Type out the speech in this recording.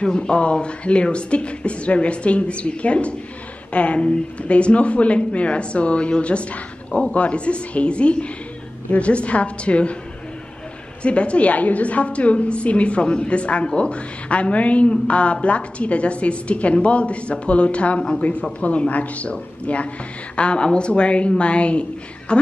Room of Le Rustique. This is where we are staying this weekend, and there is no full-length mirror, so you'll just, oh god, is this hazy? You'll just have to, is it better? Yeah, you'll just have to see me from this angle. I'm wearing a black tee that just says stick and ball. This is a polo term. I'm going for a polo match, so yeah. I'm also wearing my, am